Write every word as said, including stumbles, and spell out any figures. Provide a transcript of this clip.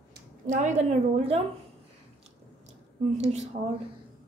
Now we're gonna roll them. Mm, it's hard.